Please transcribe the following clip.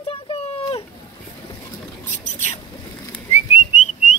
Tonka!